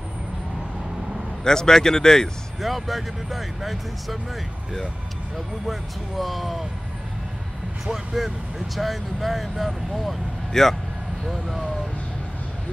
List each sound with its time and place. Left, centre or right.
1.4 s speech: centre
2.6 s speech: centre
5.7 s speech: centre
7.8 s speech: centre
10.5 s speech: centre
11.2 s speech: centre